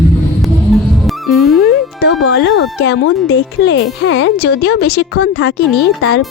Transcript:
তো বলো কেমন দেখলে? হ্যাঁ, যদিও বেশিক্ষণ থাকিনি, তার।